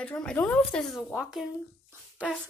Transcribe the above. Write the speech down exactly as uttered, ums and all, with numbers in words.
Bedroom. I don't know if this is a walk-in bathroom.